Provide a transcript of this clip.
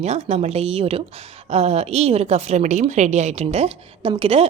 നമ്മളുടെ ഈ ഒരു കഫ് റെമഡിയും റെഡി ആയിട്ടുണ്ട്. നമുക്കിത്